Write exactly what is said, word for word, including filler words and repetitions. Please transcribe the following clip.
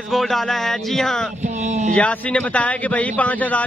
Ball डाला है। जी हाँ, यासीन ने बताया कि भाई पांच हजार।